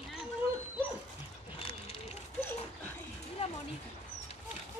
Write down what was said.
Mira, Moni.